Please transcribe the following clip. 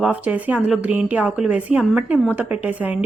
Of చేసి అందులో green tea ఆకులు వేసి అమ్మటిని మూత పెట్టేసేయండి.